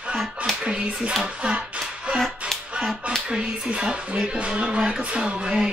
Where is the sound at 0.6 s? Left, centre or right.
Centre.